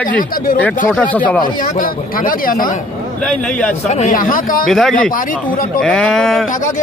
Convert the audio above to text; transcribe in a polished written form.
जी, एक छोटा सा सवाल। ठगा गया ना? नहीं, ऐसा नहीं। यहाँ का विधायक जी, व्यापारी पूरा ठगा गया।